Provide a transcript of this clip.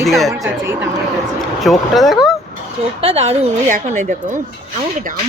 দিকে যাচ্ছে। চোখটা দেখো, চোখটা দারুণ। ওই এখন এই দেখো আমাকে।